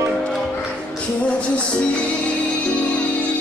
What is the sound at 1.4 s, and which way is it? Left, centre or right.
Music, centre.